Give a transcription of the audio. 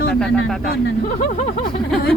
ต้นอันนั้น ต้นนั้น